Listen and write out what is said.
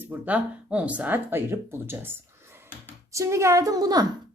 Burada 10 saat ayırıp bulacağız. Şimdi geldim buna.